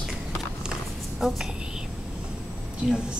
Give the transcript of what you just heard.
Okay. Do you know the